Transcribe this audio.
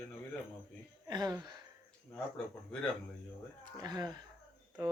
એનો વિરામ આપી. હા. આપણે પણ વિરામ લઈએ હવે. હા. તો.